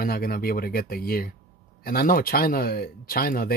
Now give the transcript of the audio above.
We're not gonna be able to get the gear. And I know China,